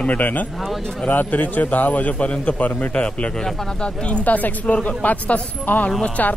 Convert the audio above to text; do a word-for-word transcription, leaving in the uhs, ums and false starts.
Permit आहे ना? रात्रीचे दहा वाजेपर्यंत परमिट आहे आपल्याकडे. आपण आता तीन तास एक्सप्लोर, पाच तास, हा, ऑलमोस्ट चार.